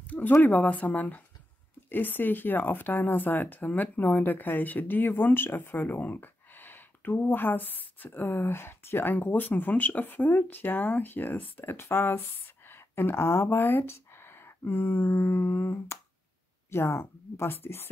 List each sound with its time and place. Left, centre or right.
0.0 s a woman's voice: left